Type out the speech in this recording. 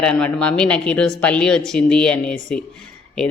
అనమాట, మమ్మీ నాకు ఈరోజు పల్లి వచ్చింది అనేసి.